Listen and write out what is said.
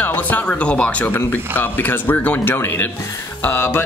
No, let's not rip the whole box open because we're going to donate it. But